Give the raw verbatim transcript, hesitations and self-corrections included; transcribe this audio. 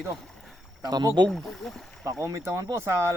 Ito. Tambog. Pa-comment naman po sa.